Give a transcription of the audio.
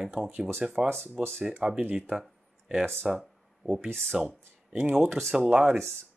Então o que você faz? Você habilita essa opção. Em outros celulares,